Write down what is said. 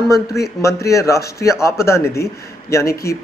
प्रधानमंत्री मंत्री राष्ट्रीय आपदा निधि यानी कि